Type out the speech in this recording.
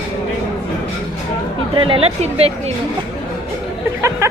ಇದ್ರಲ್ಲೆಲ್ಲ ತಿನ್ಬೇಕು ನೀನು.